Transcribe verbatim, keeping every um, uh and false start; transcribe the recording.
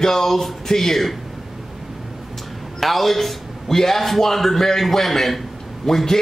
Goes to you. Alex, we asked one hundred married women when